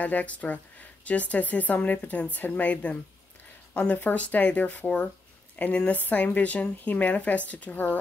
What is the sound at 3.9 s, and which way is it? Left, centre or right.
Speech, left.